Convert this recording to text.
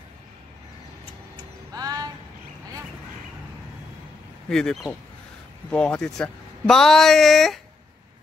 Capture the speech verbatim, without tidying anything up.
ये देखो बहुत ही अच्छा। बाय।